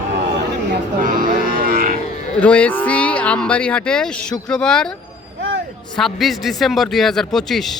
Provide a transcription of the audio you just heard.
রয়েছি আমবাড়ি হাটে, শুক্রবার 26 ডিসেম্বর 2025।